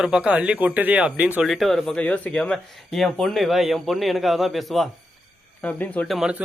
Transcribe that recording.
ஒரு பக்கம் அள்ளி கொட்டுதே அப்படின்னு சொல்லிட்டு ஒரு பக்கம் யோசிக்காம, என் பொண்ணு இவ, என் பொண்ணு எனக்காக தான் பேசுவா அப்படின்னு சொல்லிட்டு மனசு.